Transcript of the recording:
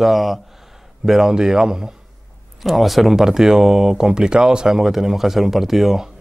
Ver a dónde llegamos, ¿no? No, va a ser un partido complicado, sabemos que tenemos que hacer un partido.